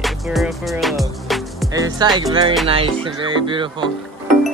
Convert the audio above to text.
For real, for real. It's like very nice and very beautiful.